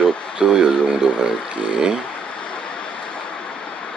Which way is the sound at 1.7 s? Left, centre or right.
Centre.